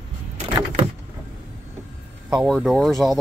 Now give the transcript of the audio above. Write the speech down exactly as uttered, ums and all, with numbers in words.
Power doors all the